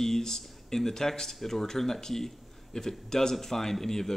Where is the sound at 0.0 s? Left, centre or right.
Centre.